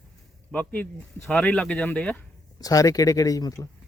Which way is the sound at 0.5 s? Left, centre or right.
Left.